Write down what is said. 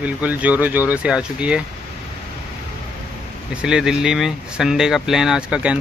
बिल्कुल ज़ोरों ज़ोरों से आ चुकी है, इसलिए दिल्ली में संडे का प्लान आज का कैंसिल।